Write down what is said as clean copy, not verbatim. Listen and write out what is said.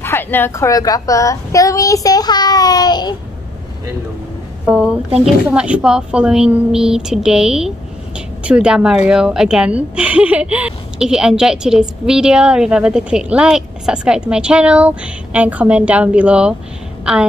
Partner choreographer Hilmi, say hi! Hello. So thank you so much for following me today to Damario again. If you enjoyed today's video, remember to click like, subscribe to my channel, and comment down below.